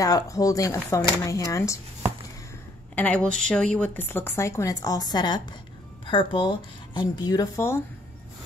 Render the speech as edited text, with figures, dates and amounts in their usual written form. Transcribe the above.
Out holding a phone in my hand. And I will show you what this looks like when it's all set up, purple and beautiful.